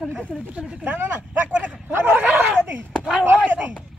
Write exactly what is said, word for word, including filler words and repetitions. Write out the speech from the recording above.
না না না, রাখ, রাখ, আমি দেখি।